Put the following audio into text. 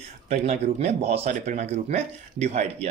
परगना के रूप में, बहुत सारे परगना के रूप में डिवाइड किया।